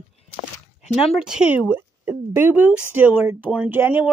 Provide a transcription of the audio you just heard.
Number 2, Boo Boo Stewart, born January